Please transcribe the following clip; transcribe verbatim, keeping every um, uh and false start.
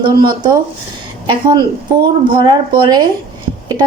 মতো। এখন পুর ভরার পরে এটা।